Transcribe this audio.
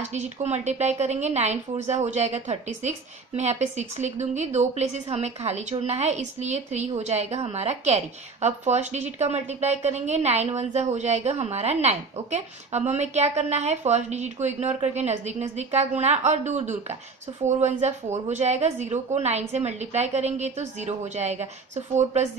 Digit को multiply करेंगे, 9 4 हो जाएगा 36। मैं यहाँ पे 6 लिख दूंगी, दो प्लेसेस हमें खाली छोड़ना है इसलिए 3 हो जाएगा हमारा कैरी। अब फर्स्ट डिजिट का मल्टीप्लाई करेंगे, 9 1 हो जाएगा हमारा 9। ओके, अब हमें क्या करना है, फर्स्ट डिजिट को इग्नोर करके नज़दीक नज़दीक का गुणा और दूर दूर का। सो 4 1 4 हो जाएगा, 0 को 9 से मल्टीप्लाई करेंगे तो 0 हो जाएगा। सो 4 +